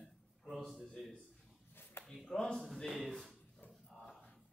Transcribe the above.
Crohn's disease. In Crohn's disease,